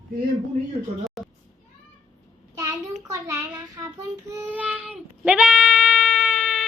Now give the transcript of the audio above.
พิมพ์พรุ่งนี้หยุดก่อนนะ อย่าลืมกดไลค์นะคะเพื่อนๆ บ๊ายบาย